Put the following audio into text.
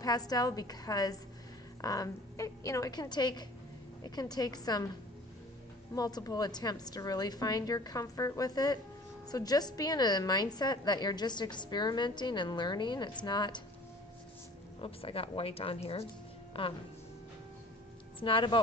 Pastel because it can take some multiple attempts to really find your comfort with it. So just be in a mindset that you're just experimenting and learning. It's not, oops, I got white on here. It's not about